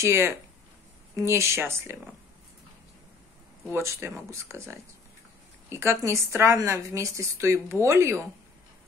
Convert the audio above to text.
Несчастлива. Вот что я могу сказать. И как ни странно, вместе с той болью,